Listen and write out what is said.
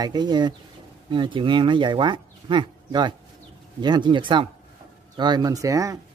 Cái chiều ngang nó dài quá ha. Rồi vẽ hình chữ nhật xong rồi mình sẽ.